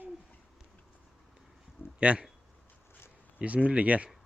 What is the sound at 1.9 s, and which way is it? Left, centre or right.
Speech, right.